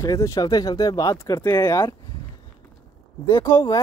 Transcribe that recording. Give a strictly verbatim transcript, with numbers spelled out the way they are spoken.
तो चलते चलते बात करते हैं यार। देखो।